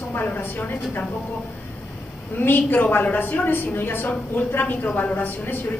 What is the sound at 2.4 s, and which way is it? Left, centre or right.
A woman's voice, left.